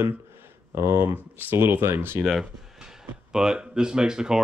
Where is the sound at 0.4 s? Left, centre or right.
Right.